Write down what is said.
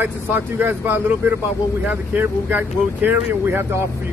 I'd like to talk to you guys about a little bit about what we have to carry, what we got, what we carry, and what we have to offer you.